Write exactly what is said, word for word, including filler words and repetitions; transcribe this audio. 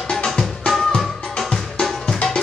(no speech)